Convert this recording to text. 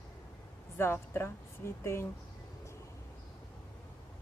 Завтра світень.